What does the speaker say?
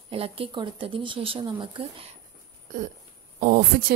ഇളക്കി കൊടുത്തതിന് ശേഷം നമുക്ക് ഓഫ്.